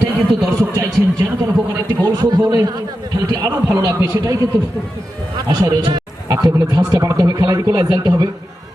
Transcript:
কিন্তু দর্শক চাইছেন যেন কোনো প্রকার একটি গোল শোধ হলে খেলাটি আরো ভালো লাগবে, সেটাই কিন্তু আশা রয়েছে। আক্রমণের ঝাঁজটা বাড়াতে হবে, খেলা ইকুয়ালাইজ জানতে হবে।